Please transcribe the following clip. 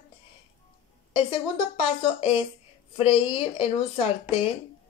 El segundo paso es freír en un sartén.